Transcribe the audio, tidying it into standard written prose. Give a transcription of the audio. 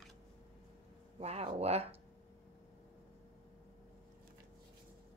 Wow.